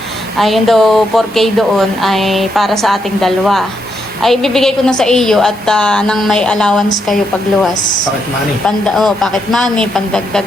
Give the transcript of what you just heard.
Ayun daw 4K doon ay para sa ating dalawa. Ay ibibigay ko na sa iyo at nang may allowance kayo pagluwas. Pocket money. Oh, pocket money, pandagdag.